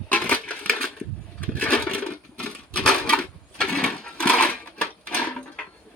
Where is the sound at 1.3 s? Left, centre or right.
Left.